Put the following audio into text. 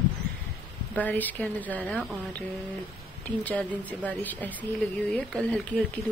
बारिश का नज़ारा। और 3-4 दिन से बारिश ऐसे ही लगी हुई है। कल हल्की हल्की।